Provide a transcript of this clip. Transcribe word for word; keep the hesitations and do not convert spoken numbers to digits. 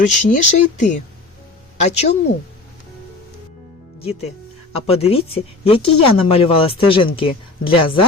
Зручніше йти. А чому? Діти, а подивіться, які я намалювала стежинки для.